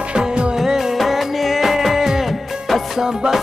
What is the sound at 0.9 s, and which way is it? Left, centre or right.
Music, centre.